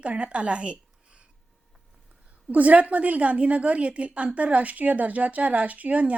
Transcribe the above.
करण्यात आला आहे. गुजरातमधील गांधीनगर येथील आंतरराष्ट्रीय दर्जाच्या राष्ट्रीय.